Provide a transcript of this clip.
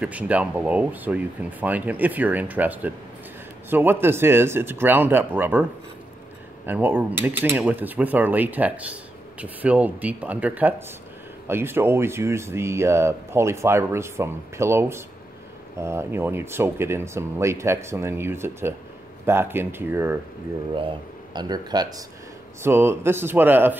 Description down below so you can find him if you're interested. So what this is, it's ground up rubber, and what we're mixing it with is with our latex to fill deep undercuts. I used to always use the polyfibers from pillows, you know, and you'd soak it in some latex and then use it to back into your undercuts. So this is what a